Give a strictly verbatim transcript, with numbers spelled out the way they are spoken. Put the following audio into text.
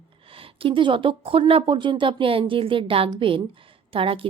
কিন্তু যতক্ষণ না পর্যন্ত আপনি অ্যাঞ্জেলদের ডাকবেন, তারা কিন্তু।